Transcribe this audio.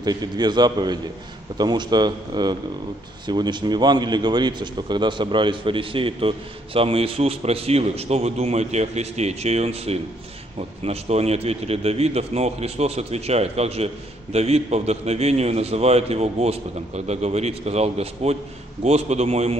Эти две заповеди, потому что в сегодняшнем Евангелии говорится, что когда собрались фарисеи, то сам Иисус спросил их, что вы думаете о Христе, чей Он сын? Вот, на что они ответили: Давидов, но Христос отвечает, как же Давид по вдохновению называет его Господом, когда говорит: сказал Господь Господу моему,